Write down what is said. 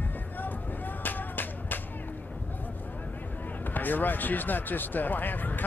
You're right. She's not just